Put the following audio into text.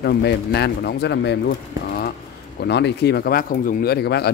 Rất là mềm, nan của nó cũng rất là mềm luôn. Đó. Của nó thì khi mà các bác không dùng nữa thì các bác ấn.